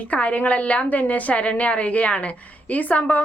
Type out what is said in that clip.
ഈ കാര്യങ്ങളെല്ലാം തന്നെ ശരണ്യ അറിയുകയാണ്. ഈ സംഭവം.